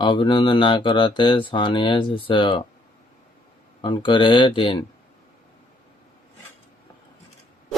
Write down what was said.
অভিনন্দন না করাতে সনিয়ে 주세요। On করে দিন।